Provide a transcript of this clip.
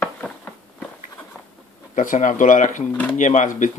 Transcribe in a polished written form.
Ta cena w dolarach nie ma zbyt.